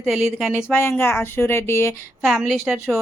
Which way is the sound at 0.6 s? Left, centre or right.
Left.